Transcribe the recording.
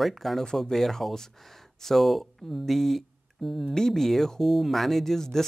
Right, kind of a warehouse. So the DBA who manages this